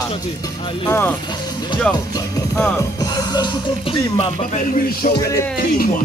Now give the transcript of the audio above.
Chante, ale. Yo, Pima, m pa fè lwil cho, rele pima.